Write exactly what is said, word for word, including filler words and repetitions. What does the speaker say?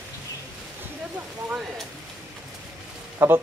She doesn't want it. How about